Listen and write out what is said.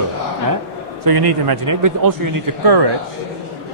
Eh? So you need imagination, but also you need the courage.